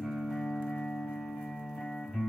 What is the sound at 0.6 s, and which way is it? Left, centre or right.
Music, centre.